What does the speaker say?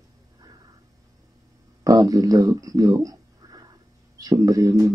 បានជាលើកយកចម្រៀង។